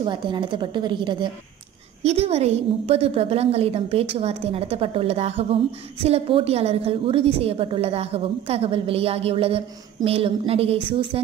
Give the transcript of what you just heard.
பேச்சுவார்த்தை நடத்தப்பட்டு வருகிறது. இதுவரை 30 பிரபலங்களிடம் பேச்சுவார்த்தை நடத்தப்பட்டுள்ளதாகவும் சில போட்டியாளர்கள் உறுதி செய்யப்பட்டுள்ளதாகவும் தகவல் வெளியாகியுள்ளது. மேலும் நடிகை சூசன்.